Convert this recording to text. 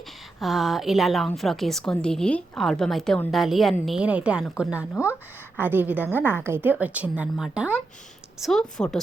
ఇలా long frock వేసుకొని దిగి ఆల్బమ్ అయితే ఉండాలి అని నేనైతే అనుకున్నాను. అదేవిధంగా నాకైతే వచ్చిందనమాట. So photos.